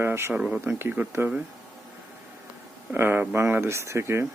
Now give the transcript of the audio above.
সর্বপ্রথম কি করতে হবে, বাংলাদেশ থেকে।